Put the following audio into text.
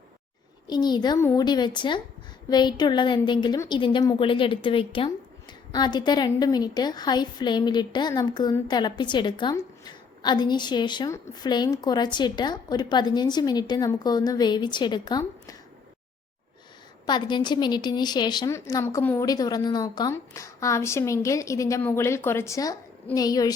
ഇനി ഇത് മൂടി വെച്ച് വെയിറ്റുള്ളത് എന്തെങ്കിലും ഇതിന്റെ മുകളിൽ എടുത്ത് വയ്ക്കാം. ആദ്യത്തെ 2 മിനിറ്റ് ഹൈ ഫ്ലെയിമിലിട്ട് നമുക്കിതൊന്ന് തിളപ്പിച്ചെടുക്കാം. അതിനുശേഷം ഫ്ലെയിം കുറച്ചിട്ട് ഒരു 15 മിനിറ്റ് നമുക്കൊന്ന് വേവിച്ചെടുക്കാം. 15 മിനിറ്റിന് ശേഷം നമുക്ക് മൂടി തുറന്ന് നോക്കാം. ആവശ്യമെങ്കിൽ ഇതിന്റെ മുകളിൽ കുറച്ച് നെയ്യ് ഒഴിച്ച്.